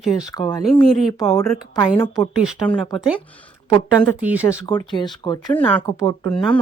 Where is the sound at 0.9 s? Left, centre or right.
Centre.